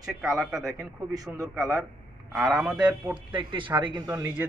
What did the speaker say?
কালারটা দেখেন, খুবই সুন্দর কালার। আর আমাদের প্রত্যেকটি শাড়ি কিন্তু নিজে।